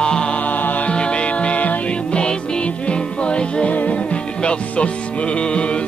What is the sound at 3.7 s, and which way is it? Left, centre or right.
Music, left.